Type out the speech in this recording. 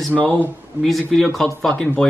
Mo music video called Fucking Boy.